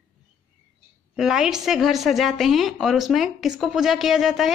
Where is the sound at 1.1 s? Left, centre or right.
Centre.